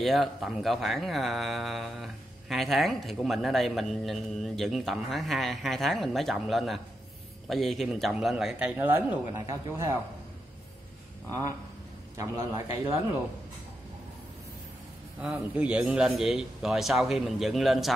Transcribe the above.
Tầm cỡ khoảng 2 tháng thì của mình ở đây mình dựng tầm khoảng 2 tháng mình mới trồng lên nè. Bởi vì khi mình trồng lên là cái cây nó lớn luôn rồi nè các chú thấy không? Đó, trồng lên là cây lớn luôn. Đó, mình cứ dựng lên vậy, rồi sau khi mình dựng lên xong.